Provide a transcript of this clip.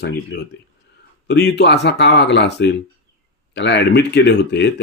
सांगितले होते. तरी तो असा का वागला असेल? त्याला ॲडमिट केले होते.